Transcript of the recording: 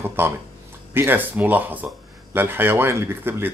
الطعمه. PS ملاحظة للحيوان اللي بيكتب لي.